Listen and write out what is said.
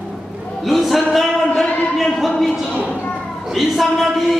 Lungsantlai an hngalh bikmi an hlonhmi cu innsaknak i.